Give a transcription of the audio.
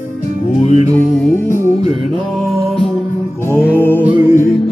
Kuin uuden aamun koittaa.